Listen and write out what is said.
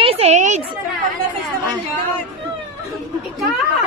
Message!